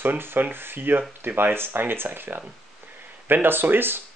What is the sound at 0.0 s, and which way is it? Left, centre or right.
Speech, right.